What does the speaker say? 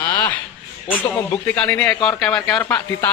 Untuk membuktikan ini ekor kewer-kewer Pak.